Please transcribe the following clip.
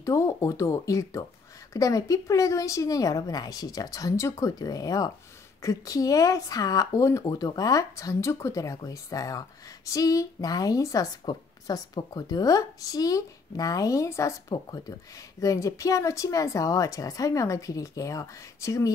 2도, 5도, 1도. 그 다음에 B 플랫 on C는 여러분 아시죠? 전주 코드예요. 그 키의 4온 5도가 전주 코드라고 했어요. C9 sus4 코드, C9 sus4 코드. 이건 이제 피아노 치면서 제가 설명을 드릴게요. 지금.